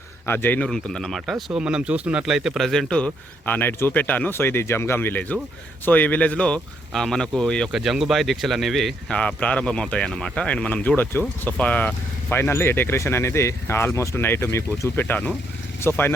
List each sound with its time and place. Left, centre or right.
0.3 s speech: left
0.6 s speech: centre
1.5 s speech: centre
1.9 s speech: right
2.2 s speech: centre
3.4 s speech: left
3.9 s speech: left
4.4 s speech: left; by 6.6 s centre
6.9 s speech: centre
7.7 s speech: centre
9.1 s speech: left
12.3 s speech: left